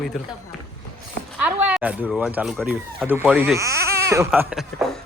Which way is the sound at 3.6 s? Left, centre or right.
Centre.